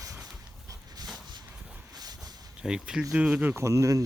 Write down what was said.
자, 이 필드를 걷는